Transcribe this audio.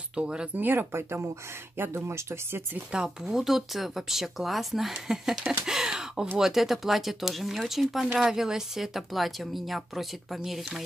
Размера, поэтому я думаю, что все цвета будут. Вообще классно. Вот, это платье тоже мне очень понравилось. Это платье меня просит померить моя